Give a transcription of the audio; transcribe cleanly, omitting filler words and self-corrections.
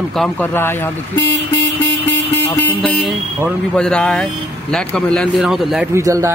काम कर रहा है। यहाँ देखिए आप सुन रहे हैं, हॉर्न भी बज रहा है, लाइट का मैं लाइन दे रहा हूँ तो लाइट भी जल रहा है।